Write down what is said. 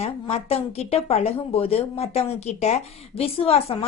மற்றவங்க கிட்ட பழகும் போது மற்றவங்க கிட்ட விசுவாசமா.